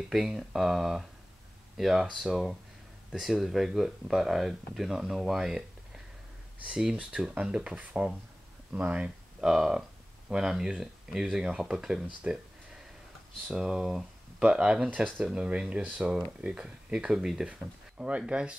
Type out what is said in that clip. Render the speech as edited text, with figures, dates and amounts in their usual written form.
Vaping, yeah, so the seal is very good, but I do not know why it seems to underperform my when I'm using a Hopperclip instead. So, but I haven't tested the ranges, so it could be different. Alright guys,